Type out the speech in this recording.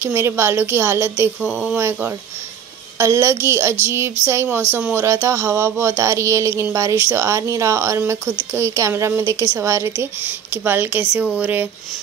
कि मेरे बालों की हालत देखो, ओ my God, अलग ही अजीब सा ही मौसम हो रहा था। हवा बहुत आ रही है लेकिन बारिश तो आ नहीं रहा। और मैं खुद के कैमरा में देख के सवार रही थी कि बाल कैसे हो रहे।